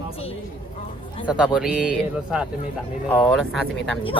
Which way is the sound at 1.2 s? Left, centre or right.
Centre.